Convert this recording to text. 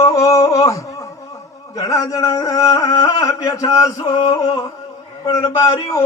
ઘણા જણા બેઠા છો, પણ બારીઓ.